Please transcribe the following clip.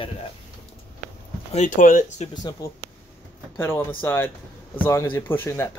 Get it at. On the toilet, super simple. Pedal on the side. As long as you're pushing that